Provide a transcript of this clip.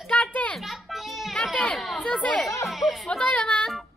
God damn，God damn，是不是？我对了吗？